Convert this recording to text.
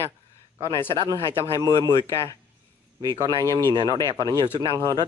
Con này sẽ đắt hơn 220 10k. Vì con này anh em nhìn này nó đẹp và nó nhiều chức năng hơn rất.